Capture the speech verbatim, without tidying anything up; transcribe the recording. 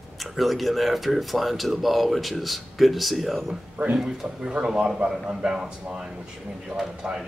Really getting after it, flying to the ball, which is good to see out of them. Right, and we've, we've heard a lot about an unbalanced line, which means you'll have a tight